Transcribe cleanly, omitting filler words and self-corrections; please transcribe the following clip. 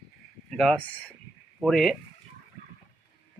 গাছ পড়ে।